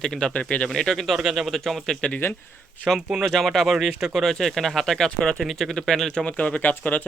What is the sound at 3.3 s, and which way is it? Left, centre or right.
Speech, centre.